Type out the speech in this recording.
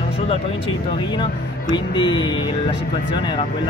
Sono solo dalla provincia di Torino, quindi la situazione era quella.